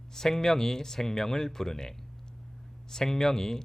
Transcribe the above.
생명이 생명을 부르네. 생명이.